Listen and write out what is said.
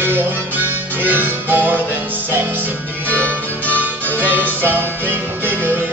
Is more than sex appeal. There's something bigger.